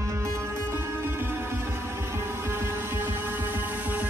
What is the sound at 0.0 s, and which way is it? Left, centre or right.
Music, right.